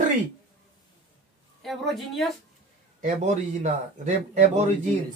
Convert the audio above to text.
Tree. Aborigines. Aborigines.